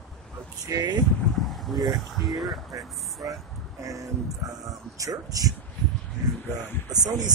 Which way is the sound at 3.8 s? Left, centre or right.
Right.